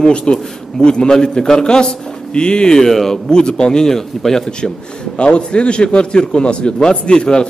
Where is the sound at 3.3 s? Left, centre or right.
Left.